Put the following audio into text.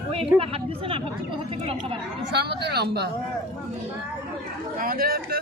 ওই হাত দিছে না, ভাবছি কোথা থেকে লঙ্কা বার। তুষার মতো লম্বা। আমাদের একটা।